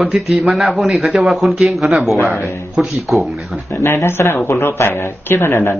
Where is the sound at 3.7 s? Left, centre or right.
Left.